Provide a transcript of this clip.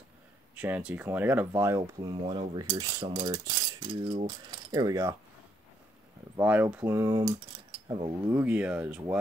Chansey coin. I got a Vileplume one over here somewhere too. Here we go. Vileplume. I have a Lugia as well.